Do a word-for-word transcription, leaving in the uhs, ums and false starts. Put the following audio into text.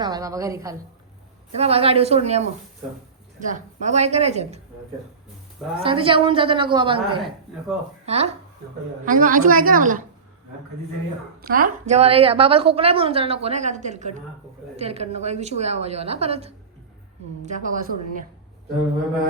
बाबा बाबा घरी खाल तर बाबा गाडीवर सोडून या मग. चल. जा बाबा, काय करायचे? हा, चल. सांगते जेवण जातं नको बाबा. नको. हा. नको. आणि मग आजी बाय करा मला. कधीतरी. हा, जेवायला या. बाबा खोकलाय म्हणून जरा नको नाही का आता तेलकट. हा, खोकला. तेलकट नको. एक दिवशी यावं जेवायला परत. हम्म, जा बाबा सोडून या. चल, बाय बाय.